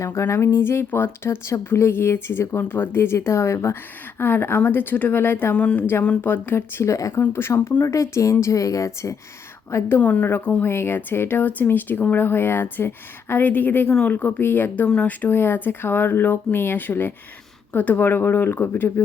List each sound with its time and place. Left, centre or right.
0.0 s a woman's voice: left
0.6 s speech: left
2.6 s speech: left
4.2 s speech: left
6.8 s a woman's voice: left
7.2 s speech: left
7.9 s a woman's voice: left
10.0 s speech: left
10.6 s speech: left
14.8 s speech: left